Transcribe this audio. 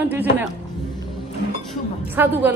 འདི་བྱས་ནས། ཚ་འདུག་ག།